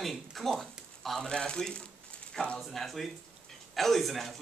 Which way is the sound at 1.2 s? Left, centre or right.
Centre.